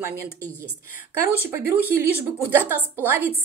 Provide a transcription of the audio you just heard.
Момент есть. Короче, поберухи лишь бы куда-то сплавить.